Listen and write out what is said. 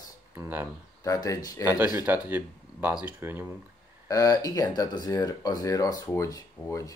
Nem. Tehát egy Tehát, hogy egy bázist fölnyomunk. Igen, tehát azért az, hogy